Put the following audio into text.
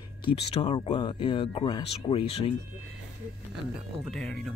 Keep star grass grazing. And over there, you know,